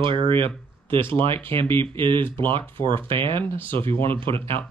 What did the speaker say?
Area, this light is blocked for a fan. So if you wanted to put an out.